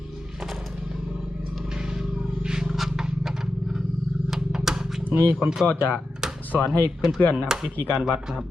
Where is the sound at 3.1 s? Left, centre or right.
Centre.